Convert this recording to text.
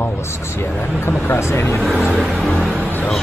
Mollusks yet. I haven't come across any of those yet. So.